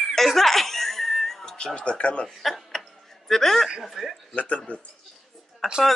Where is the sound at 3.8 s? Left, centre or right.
Centre.